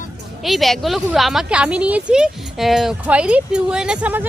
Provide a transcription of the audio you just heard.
এই ব্যাগগুলো খুব আমি নিয়েছি খয়েরি, পিউ এনেছে আমার।